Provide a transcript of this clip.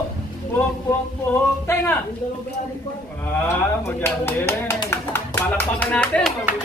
Buhok, buhok, buhok. Tenga. Ah, magaling. Palakpakan natin.